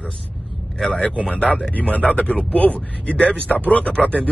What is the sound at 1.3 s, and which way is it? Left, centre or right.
Speech, left.